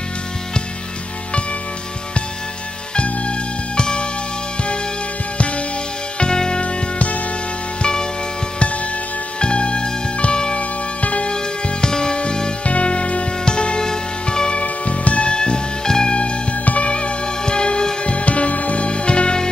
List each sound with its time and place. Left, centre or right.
3.0 s music: left
6.1 s music: left
6.6 s music: left
7.8 s music: left
9.4 s music: left
11.0 s music: left
11.8 s music: left
12.6 s music: left
14.5 s music: left
15.3 s music: left
16.6 s music: left
18.1 s music: left
18.9 s music: left